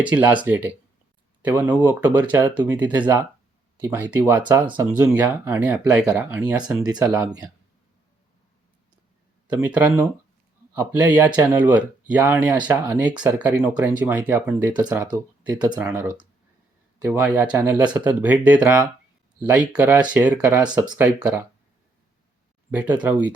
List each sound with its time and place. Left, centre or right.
0.4 s speech: centre
4.6 s speech: right
4.9 s speech: centre
9.5 s speech: centre
17.1 s speech: centre
22.7 s speech: centre